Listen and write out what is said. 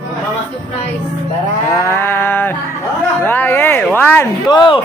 Surprise. Tara. Okay, 1, 2.